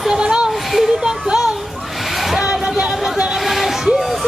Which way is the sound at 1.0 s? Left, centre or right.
Centre.